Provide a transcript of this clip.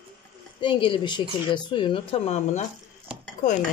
Dengeli bir şekilde suyunu tamamına koymaya.